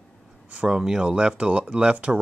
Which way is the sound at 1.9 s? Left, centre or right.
Right.